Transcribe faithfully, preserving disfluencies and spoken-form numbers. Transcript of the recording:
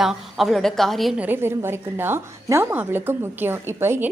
அவளோட காரியம் நிறைவேறும் வரைக்கும் தான் நாம அவளுக்கு முக்கியம். இப்போ.